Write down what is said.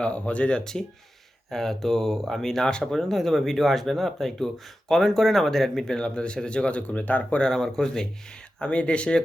হজে যাচ্ছি। তো আমি না আসা পর্যন্ত হয়তো বা ভিডিও আসবে না। আপনারা একটু কমেন্ট করেন, আমাদের অ্যাডমিন প্যানেল আপনাদের সাথে যোগাযোগ করবে। তারপরে আর আমার খোঁজ নেই। আমি দেশে।